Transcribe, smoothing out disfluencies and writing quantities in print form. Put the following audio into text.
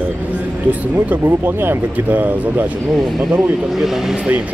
То есть мы как бы выполняем какие-то задачи, но на дороге конкретно мы не стоим.